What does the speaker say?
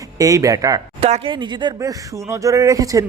এই ব্যাটার। তাকে নিজেদের বেশ সুনজরে রেখেছেন।